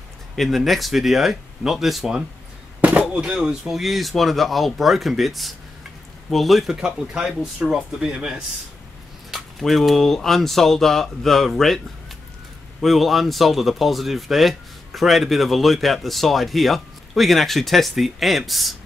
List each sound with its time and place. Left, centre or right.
0.4 s speech: centre
2.8 s firecracker: right
3.3 s speech: centre
9.3 s speech: centre
12.8 s speech: centre